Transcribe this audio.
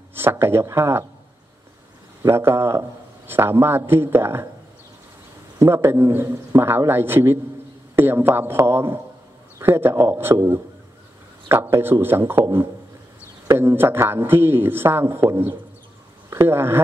ศักยภาพ แล้วก็สามารถที่จะ เมื่อเป็นมหาวิทยาลัยชีวิตเตรียมความพร้อม เพื่อจะออกสู่ กลับไปสู่สังคม เป็นสถานที่สร้างคน เพื่อให้